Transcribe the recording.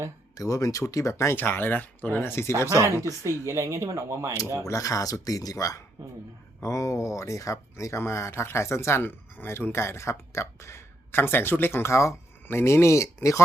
ถือว่าเป็นชุดที่แบบน่าอิจฉาเลยนะ ตัวนั้นนะ40 F2 1.4อะไรเงี้ยที่มันออกมาใหม่ โอ้ ก็ โหราคาสุดตีนจริงว่ะ อืม โอ้ นี่ครับ นี่ก็มาทักทายสั้นๆในทุนไก่นะครับ กับคลังแสงชุดเล็กของเขา ในนี้นี่นิคอน